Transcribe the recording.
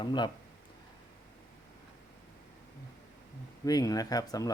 ำหรับ วิ่งนะครับสำหรับ